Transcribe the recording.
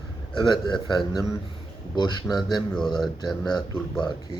Evet efendim, boşuna demiyorlar Cennetul Baki.